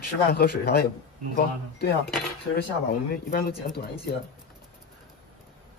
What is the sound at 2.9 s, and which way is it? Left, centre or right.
Speech, left.